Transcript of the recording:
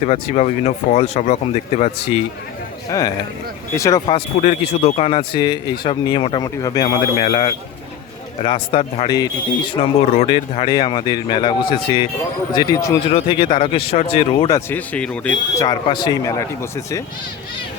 পাচ্ছি বা বিভিন্ন ফল সব রকম দেখতে পাচ্ছি। হ্যাঁ, এছাড়াও ফাস্টফুডের কিছু দোকান আছে। এইসব নিয়ে মোটামুটিভাবে আমাদের মেলার রাস্তার ধারে, এটি 23 নম্বর রোডের ধারে আমাদের মেলা বসেছে, যেটি চুঁচুড়া থেকে তারকেশ্বর যে রোড আছে সেই রোডের চারপাশে এই মেলাটি বসেছে।